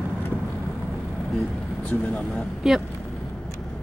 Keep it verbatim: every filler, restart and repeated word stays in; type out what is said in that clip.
You zoom in on that. Yep.